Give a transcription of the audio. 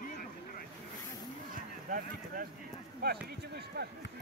Подожди, подожди. Паш, идите выше, Паш, выше.